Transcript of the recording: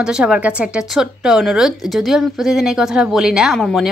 তো সবার কাছে একটা ছোট্ট অনুরোধ, যদিও আমি প্রতিদিন এই কথাটা বলি না, আমার মনে